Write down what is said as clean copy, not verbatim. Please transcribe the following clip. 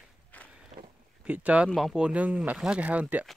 ភាគច្រើនបងប្អូនយើងអ្នកខ្លះគេហៅអន្ទាក់។